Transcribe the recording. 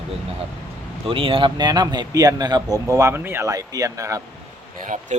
เบิ่งนะครับ ตัวนี้นะครับแนะนำให้เปลี่ยนนะครับ ผมเพราะว่ามันมีอะไรเปลี่ยนนะครับเนี่ยครับ